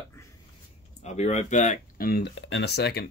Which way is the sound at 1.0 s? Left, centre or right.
Left.